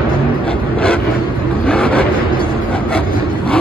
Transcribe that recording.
(no speech)